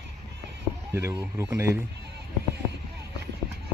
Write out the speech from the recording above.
ये देखो रुक नहीं रही।